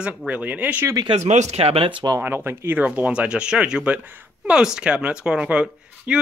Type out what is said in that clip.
Isn't really an issue because most cabinets, well, I don't think either of the ones I just showed you, but most cabinets, quote unquote,